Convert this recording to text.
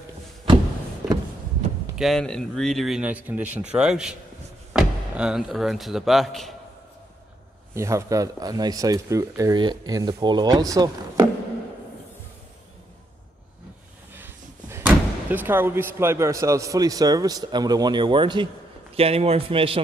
Again, in really, really nice condition throughout. And around to the back, you have got a nice sized boot area in the Polo also. This car will be supplied by ourselves, fully serviced and with a 1-year warranty. To get any more information